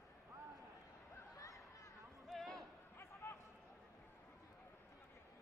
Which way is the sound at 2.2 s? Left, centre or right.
Centre.